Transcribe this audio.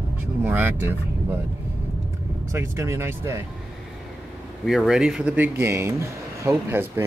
She's a little more active, but looks like it's going to be a nice day. We are ready for the big game. Hope has been.